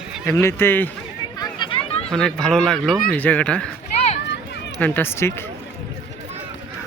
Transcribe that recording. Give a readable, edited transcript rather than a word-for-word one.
এমনিতেই অনেক ভালো লাগলো এই জায়গাটা, ফ্যান্টাস্টিক।